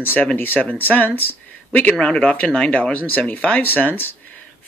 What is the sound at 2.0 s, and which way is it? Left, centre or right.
Speech, centre.